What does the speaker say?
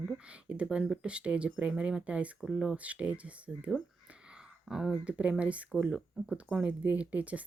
ಇದು ಬಂದುಬಿಟ್ಟು stage, primary ಮತ್ತು ಹೈಸ್ಕೂಲು ಸ್ಟೇಜಸ್ ಇದು. ಇದು ಪ್ರೈಮರಿ ಸ್ಕೂಲು. ಕುತ್ಕೊಂಡಿದ್ವಿ ಟೀಚರ್ಸ್.